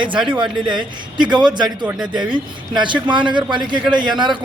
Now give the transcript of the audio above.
झाडी वाढलेली आहे, ती गवत झाडी तोडण्यात यावी. नाशिक महानगरपालिकेकडे येणारा.